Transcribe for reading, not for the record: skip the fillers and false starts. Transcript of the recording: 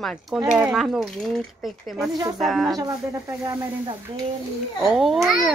Quando é mais novinho, que tem que ter mais cuidado. Ele já sabe na geladeira pegar a merenda dele. Olha!